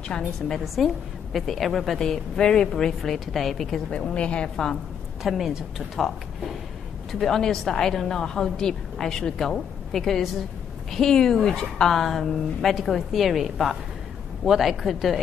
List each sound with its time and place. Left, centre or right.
0.7 s a woman's voice: centre
3.9 s a woman's voice: centre
5.2 s a woman's voice: centre